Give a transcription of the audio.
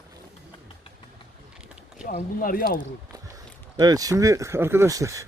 Şu an bunlar yavru. Evet, şimdi arkadaşlar.